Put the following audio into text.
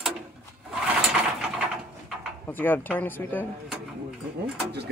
What you got to turn it, sweet daddy? Mm-mm. Just.